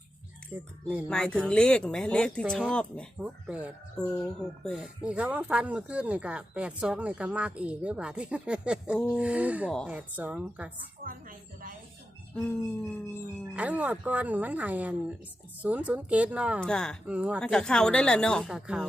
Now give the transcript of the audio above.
ที่เน้น หมายถึงเลขไหมเลขที่ชอบไหม 68 โอ้68 นี่เขาว่าฟันเมื่อคืนนี่ก็82นี่ก็มากอีกเด้อบาท โอ้บอก 82ก็ อืม อันงวดก่อนมันให้อัน007เนาะ จ้ะ งวด มันก็เข้าได้แหละเนาะ มันก็เข้า